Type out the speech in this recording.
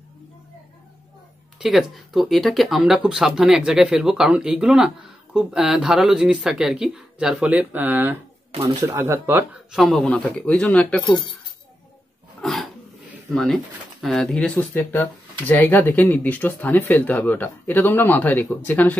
ঠিক আছে, তো এটাকে আমরা খুব সাবধানে এক জায়গায় ফেলবো, কারণ এইগুলো না খুব ধারালো জিনিস থাকে আর কি, যার ফলে মানুষের আঘাত পাওয়ার সম্ভাবনা থাকে। ওই জন্য একটা খুব মানে ধীরে সুস্থে একটা জায়গা দেখে নির্দিষ্ট স্থানে ফেলতে হবে ওটা। এটা তোমরা মাথায় রেখো, যেখানে।